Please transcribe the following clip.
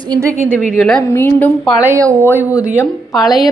இன்றைக்கு இந்த வீடியோவில் மீண்டும் பழைய ஓய்வூதியம், பழைய